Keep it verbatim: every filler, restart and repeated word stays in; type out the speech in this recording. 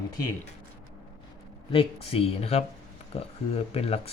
ที่ เลข สี่ นะครับ ก็คือเป็นหลัก